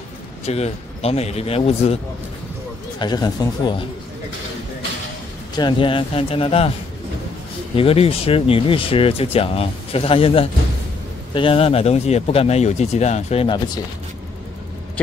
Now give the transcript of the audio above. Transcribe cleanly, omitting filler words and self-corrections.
这个老美这边物资还是很丰富啊。这两天看加拿大一个律师，女律师就讲说，她现在在加拿大买东西也不敢买有机鸡蛋，说也买不起。